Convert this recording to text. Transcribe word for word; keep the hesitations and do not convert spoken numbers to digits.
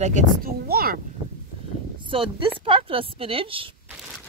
Gets too warm. So this particular spinach,